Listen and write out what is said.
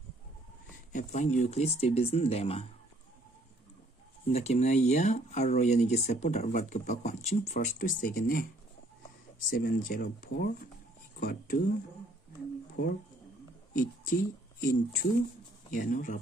Applying Euclid's division lemma. Indakemna ia aro iani gisepo dal·batgipako an·ching first to second ne. 704 equal to 480 into iano.